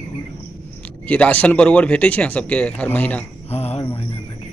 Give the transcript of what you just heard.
कि राशन बरोबर भेटै छै अहाँ सबके हर महीना? हँ, हर महीना भेटै।